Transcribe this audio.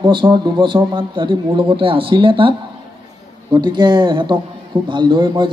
বছৰ দুবছৰমান তাহাঁতি মোৰ লগতে আছিলে তাত, গতিকে সিহঁতক খুব ভালদৰে মই।